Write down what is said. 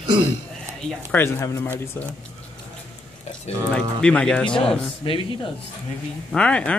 Probably doesn't have an Namarti, so. Like, be my guest. He does. Maybe he does. Maybe. All right.